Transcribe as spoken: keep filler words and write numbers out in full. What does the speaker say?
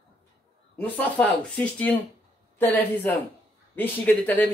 No sofá, assistindo televisão. Bexiga de televisão.